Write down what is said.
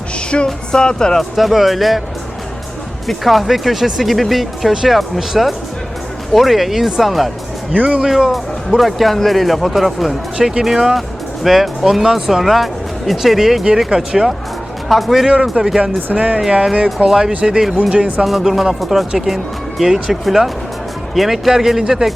Şu sağ tarafta böyle bir kahve köşesi gibi bir köşe yapmışlar. Oraya insanlar yığılıyor. Burak kendileriyle fotoğrafını çekiniyor ve ondan sonra içeriye geri kaçıyor. Hak veriyorum tabii kendisine. Yani kolay bir şey değil. Bunca insanla durmadan fotoğraf çekin, geri çık filan. Yemekler gelince.